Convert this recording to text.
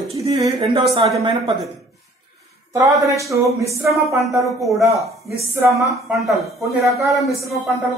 ఇది రెండవ సహజమైన పద్ధతి. తర్వాత నెక్స్ట్ మిశ్రమ పంటలు కూడా, మిశ్రమ పంటలు కొన్ని రకాల మిశ్రమ పంటలు.